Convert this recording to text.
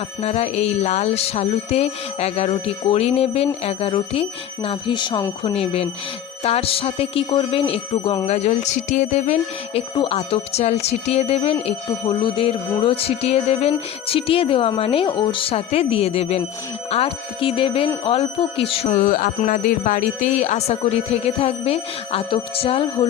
আপনারা এই লাল শালুতে 11টি কড়ি নেবেন, 11টি নাভি শঙ্খ নেবেন। তার সাথে কি করবেন, একটু গঙ্গা জল ছিটিয়ে দেবেন, একটু আতপ চাল ছিটিয়ে দেবেন, একটু হলুদের গুঁড়ো ছিটিয়ে দেবেন। ছিটিয়ে দেওয়া মানে ওর সাথে দিয়ে দেবেন। আর কি দেবেন, অল্প কিছু আপনাদের বাড়িতেই আশা করি থেকে থাকবে আতপ চাল, হলুদ।